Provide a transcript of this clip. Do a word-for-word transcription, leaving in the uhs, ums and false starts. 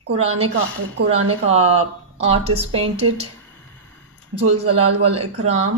Quranic, Quranic uh, art is painted. Zul Jalal wal Ikram.